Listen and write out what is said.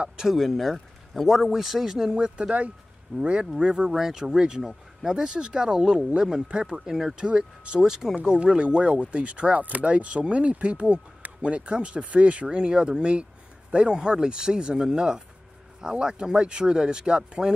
Two in there. And what are we seasoning with today? Red River Ranch Original. Now this has got a little lemon pepper in there to it, so it's going to go really well with these trout today. So many people, when it comes to fish or any other meat, they don't hardly season enough. I like to make sure that it's got plenty.